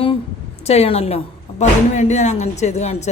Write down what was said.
ചെയ്യണമല്ലോ. അപ്പോൾ അതിന് വേണ്ടി ഞാൻ അങ്ങനെ ചെയ്ത് കാണിച്ചു.